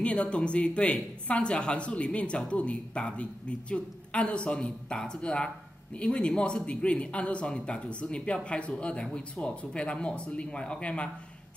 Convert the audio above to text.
面的东西，对，三角函数里面角度你打你就按的时候你打这个啊，因为你 mod 是 degree，你按的时候你打90，你不要排除2等会错，除非它 mod 是另外，OK 吗？